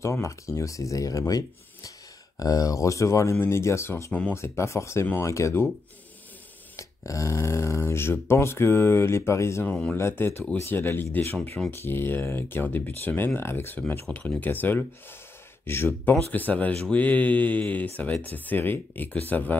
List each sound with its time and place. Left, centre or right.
0.0 s speech: left
6.8 s speech: left
9.7 s speech: centre
9.9 s speech: left
14.1 s speech: centre
14.4 s speech: left
16.3 s speech: left